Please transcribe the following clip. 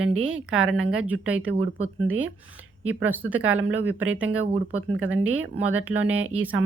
అండి కారణంగా జుట్టు అయితే ఊడిపోతుంది. ఈ ప్రస్తుత కాలంలో విపరీతంగా ఊడిపోతుంది కదండి. మొదట్లోనే ఈ